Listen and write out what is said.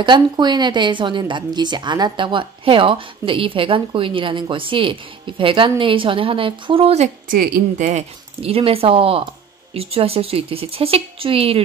베간 코인에 대해서는 남기지 않았다고 해요. 근데 이 베간 코인이라는 것이 이 베간네이션의 하나의 프로젝트인데 이름에서 유추하실 수 있듯이 채식주의를